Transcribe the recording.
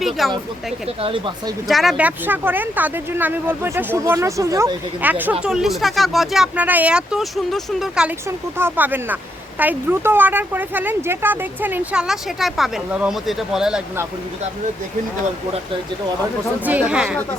Gown দেখেন। প্রত্যেকটা কালারই বাছাই। যারা ব্যবসা করেন তাদের জন্য আমি বলবো এটা সুবর্ণ সুযোগ। 140 টাকা গজে আপনারা এত সুন্দর সুন্দর কালেকশন কোথাও পাবেন না, তাই দ্রুত অর্ডার করে ফেলেন। যেটা দেখছেন ইনশাল্লাহ সেটাই পাবেন। আল্লাহর রহমতে এটা বলাই লাগবে না, আপুর ভিডিওতে আপনারা দেখে নিতে পারেন প্রোডাক্টটা যেটা অর্ডার করছেন। জি, হ্যাঁ।